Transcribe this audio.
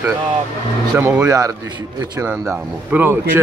Siamo goliardici e ce ne andiamo. Però c'è.